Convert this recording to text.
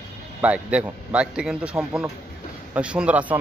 Bike. দেখুন বাইকটি কিন্তু সম্পূর্ণ অনেক সুন্দর আছে।